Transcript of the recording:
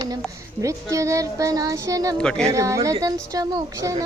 మృత్యుదర్పనాశనం కరాళదంష్ట్రమోక్షణం.